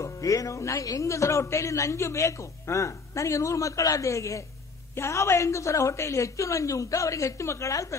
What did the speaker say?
ಏನು? ಹೆಂಗಸರ ಹೊಟ್ಟೆಯಲ್ಲಿ ನಂಜು ಬೇಕು. ನನಗೆ 100 ಮಕ್ಕಳಾದ ಹೇಗೆ? ಯಾವ ಹೆಂಗಸರ ಹೊಟ್ಟೆಯಲ್ಲಿ ಹೆಚ್ಚು ನಂಜು ಉಂಟು ಅವರಿಗೆ ಹೆಚ್ಚು ಮಕ್ಕಳಾಗ್ತದೆ.